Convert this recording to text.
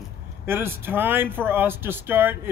It is time for us to start.